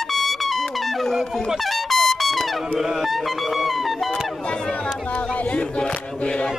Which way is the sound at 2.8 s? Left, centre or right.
Centre.